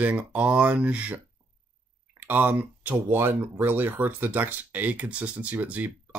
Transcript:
Ange to 1 really hurts the deck's A consistency, but Z